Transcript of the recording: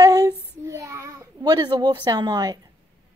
Yeah. What does a wolf sound like?